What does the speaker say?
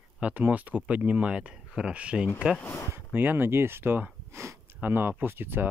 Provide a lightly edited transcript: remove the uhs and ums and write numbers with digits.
Отмостку поднимает хорошенько. Но я надеюсь, что она опустится.